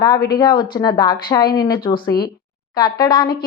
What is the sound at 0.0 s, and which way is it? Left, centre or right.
Speech, centre.